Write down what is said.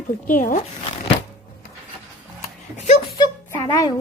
볼게요. 쑥쑥 자라요.